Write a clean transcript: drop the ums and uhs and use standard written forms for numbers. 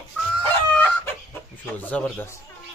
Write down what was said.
وٕچھِو حظ، زبردست۔